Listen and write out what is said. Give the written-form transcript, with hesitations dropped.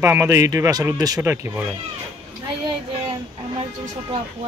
আমাদের ইউটিউবে আসার উদ্দেশ্যটা কি বলেন? ভাইয়া, এই যে আমার যে ছোট আপু।